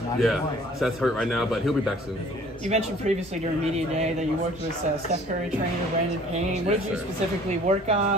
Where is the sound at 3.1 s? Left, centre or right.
Right.